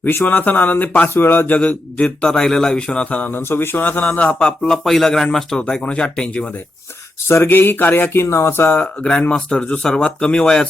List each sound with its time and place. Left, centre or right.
0.3 s speech: left
1.5 s a man's voice: left
3.3 s speech: left
4.6 s a man's voice: centre
7.3 s speech: left
8.7 s a man's voice: centre